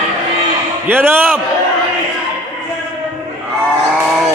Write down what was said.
Get up!